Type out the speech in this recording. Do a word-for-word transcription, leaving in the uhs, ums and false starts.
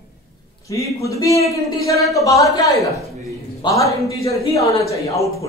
Three खुद भी एक इंटीजर है तो बाहर क्या आएगा? बाहर इंटीजर ही आना चाहिए आउटपुट।